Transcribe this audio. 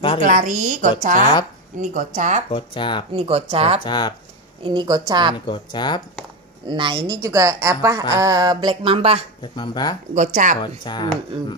Ini kelari, gocap. Ini gocap. Gocap. Ini gocap. Gocap. Ini gocap. Ini gocap. Nah, ini juga apa, Black Mamba. Black Mamba. Gocap. Gocap.